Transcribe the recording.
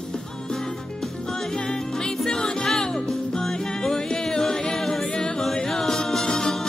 Oye, oye, oye, oye.